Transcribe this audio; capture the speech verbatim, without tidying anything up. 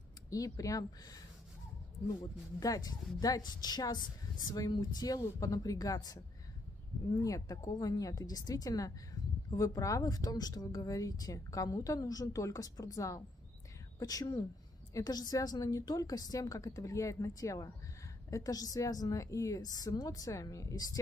И прям, ну вот, дать, дать час своему телу понапрягаться. Нет, такого нет. И действительно, вы правы в том, что вы говорите, кому-то нужен только спортзал. Почему? Это же связано не только с тем, как это влияет на тело. Это же связано и с эмоциями, и с тем,